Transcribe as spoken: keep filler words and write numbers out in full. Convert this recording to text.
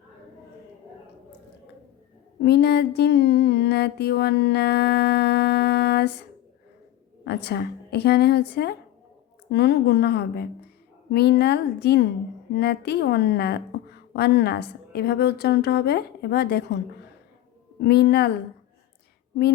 মিনাল জিন্নাতি ওয়ান্নাস। আচ্ছা, এখানে হচ্ছে নুন গুণা হবে, মিনাল জিন্নাতি ওয়ান্না ওয়ান্নাস, এভাবে উচ্চারণটা হবে। এবার দেখুন, মিনাল।